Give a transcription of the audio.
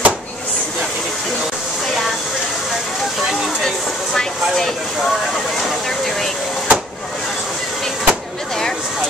So yeah, this blank state for the work that they're doing. Being moved over there.